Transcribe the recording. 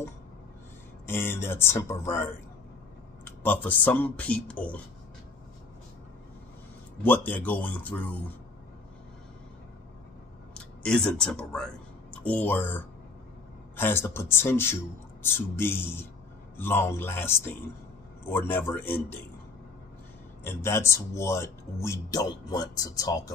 And they're temporary. But for some people, what they're going through isn't temporary or has the potential to be long-lasting or never-ending. And that's what we don't want to talk